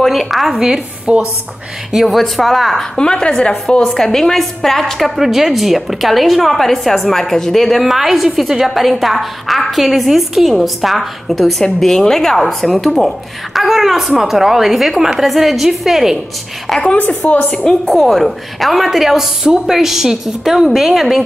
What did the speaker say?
A vir fosco. E eu vou te falar, uma traseira fosca é bem mais prática pro dia a dia, porque além de não aparecer as marcas de dedo, é mais difícil de aparentar aqueles risquinhos, tá? Então isso é bem legal, isso é muito bom. Agora o nosso Motorola, ele veio com uma traseira diferente. É como se fosse um couro. É um material super chique, que também é bem